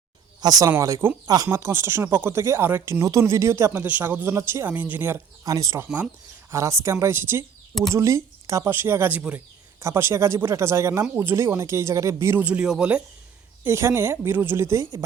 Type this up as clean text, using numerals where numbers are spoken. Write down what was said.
আসসালামু আলাইকুম, আহমদ কনস্ট্রাকশনের পক্ষ থেকে আরও একটি নতুন ভিডিওতে আপনাদের স্বাগত জানাচ্ছি। আমি ইঞ্জিনিয়ার আনিস রহমান। আর আজকে আমরা এসেছি উজুলি কাপাসিয়া গাজীপুরে। কাপাসিয়া গাজীপুরে একটা জায়গার নাম উজুলি, অনেকে এই জায়গাটাকে বীর উজুলিও বলে। এখানে বীর উজুলিতেই।